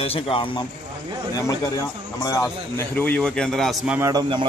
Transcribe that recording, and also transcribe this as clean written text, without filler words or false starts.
കാണണം. നമ്മൾക്കറിയാം, നമ്മുടെ നെഹ്റു യുവ കേന്ദ്ര അസ്മ മാഡം നമ്മളെ.